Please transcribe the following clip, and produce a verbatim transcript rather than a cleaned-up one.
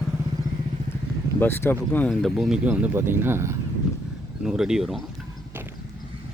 Bus ஸ்டாப்புக்கும் இந்த பூமிக்கும் வந்து பார்த்திங்கன்னா நூறு அடி வரும்.